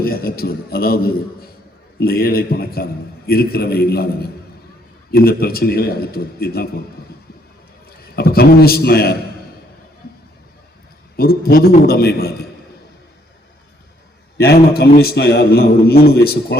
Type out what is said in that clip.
அகற்றுவது. அதாவது இந்த ஏழை பணக்காரன், இருக்கிறவன் இல்லாதவன், இந்த பிரச்சனைகளை அகற்றுவது, இதுதான் கோட்பாடு. அப்ப கம்யூனிஸ்ட்னா யார்? ஒரு பொது உடைமைவாதி. நியாயமா கம்யூனிஸ்ட்னா யாருன்னா ஒரு 3 வயசு குழந்தை.